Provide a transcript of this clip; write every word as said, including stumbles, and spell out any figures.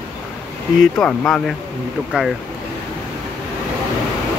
越多人掹呢，越多雞。